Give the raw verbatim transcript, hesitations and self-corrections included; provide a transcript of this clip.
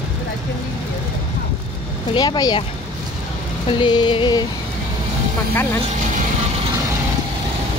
Beli apa ya? Beli makanan.